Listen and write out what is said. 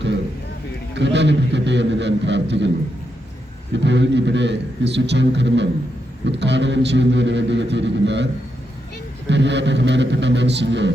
കൃപ ലഭിക്കട്ടെ എന്ന് ഞാൻ പ്രാർത്ഥിക്കുന്നു. ഇപ്പോൾ ഇവിടെ ഈ സ്വിച്ച് ഓൺ കർമ്മം ഉദ്ഘാടനം ചെയ്യുന്നതിന് വേണ്ടി എത്തിയിരിക്കുന്ന പെരിയ ബഹുമാനപ്പെട്ട മോൺസിഞ്ഞോർ.